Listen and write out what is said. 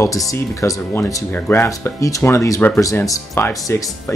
To see because they're 1 and 2 hair grafts, but each one of these represents 5, 6,